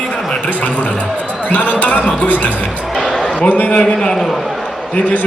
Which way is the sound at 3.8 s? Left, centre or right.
Left.